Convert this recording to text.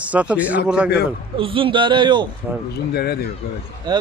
Satıp sizi buradan Aktepe yok. gönderin. Uzun dere yok. Uzun dere de yok, evet.